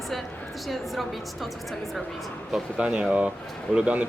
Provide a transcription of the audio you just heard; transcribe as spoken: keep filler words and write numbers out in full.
Faktycznie zrobić to, co chcemy zrobić. To pytanie o ulubiony.